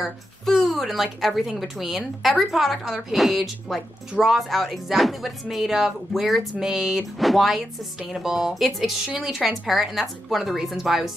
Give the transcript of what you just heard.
food, and like everything in between. Every product on their page like draws out exactly what it's made of, where it's made, why it's sustainable. It's extremely transparent, and that's like one of the reasons why I was